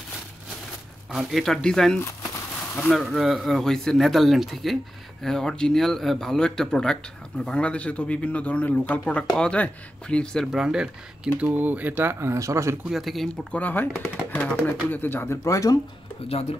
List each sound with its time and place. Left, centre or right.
1.1 s speech: centre
10.4 s speech: centre; by 12.7 s right
12.8 s speech: centre
13.5 s speech: left
15.4 s speech: left